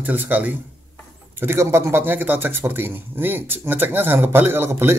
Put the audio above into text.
Kecil sekali. Jadi keempat-empatnya kita cek seperti ini. Ini ngeceknya jangan kebalik, kalau kebalik.